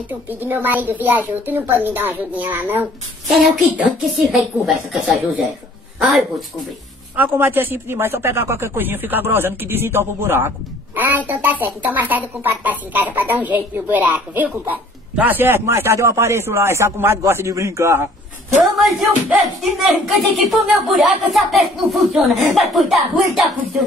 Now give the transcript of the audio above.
Entupido e meu marido viajou. Tu não pode me dar uma ajudinha lá, não? Será o que tanto que esse velho conversa com essa Josefa? Ah, eu vou descobrir. Ah, comadre, é simples demais, só pegar qualquer coisinha e ficar grosando que desentopa o buraco. Ah, então tá certo. Então mais tarde o compadre passa em casa pra dar um jeito no buraco, viu, compadre? Tá certo, mais tarde eu apareço lá. Essa comadre gosta de brincar. Ah, mas eu peste mesmo, quer dizer que pro meu buraco essa peste não funciona. Mas por da rua ele tá funcionando.